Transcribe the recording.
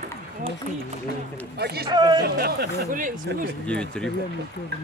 9-3.